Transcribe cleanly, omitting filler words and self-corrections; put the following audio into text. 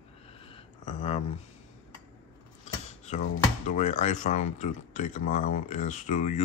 So the way I found to take them out is to